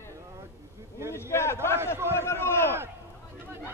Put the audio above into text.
Умничка! Пас на ворот!